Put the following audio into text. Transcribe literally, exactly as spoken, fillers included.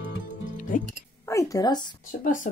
Okay. No i teraz trzeba sobie